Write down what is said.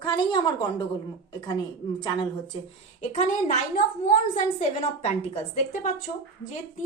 ওখানেই আমার গন্ডগোল এখানে চ্যানেল হচ্ছে। এখানে 9 of Wands and 7 of Pentacles দেখতে পাচ্ছ যে।